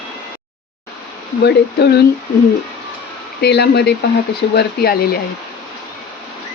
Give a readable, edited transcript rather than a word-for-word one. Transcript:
वडे तळून तेलामध्ये पहा कसे वरती आलेले आहेत.